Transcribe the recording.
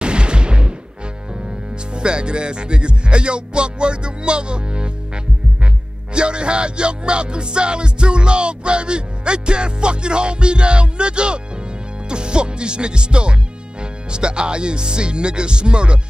These faggot ass niggas. Hey, yo, Buck, word to mother. Yo, they had young Malcolm silenced too long, baby. They can't fucking hold me down, nigga. What the fuck these niggas thought? It's the INC, nigga. It's murder.